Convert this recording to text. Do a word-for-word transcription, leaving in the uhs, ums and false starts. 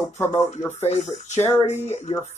Promote your favorite charity, your